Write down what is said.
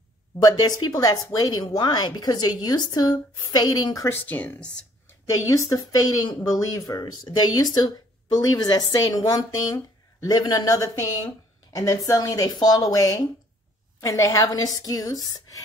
But there's people that's waiting. Why? Because they're used to fading Christians. They're used to fading believers. They're used to believers that saying one thing, living another thing, and then suddenly they fall away and they have an excuse.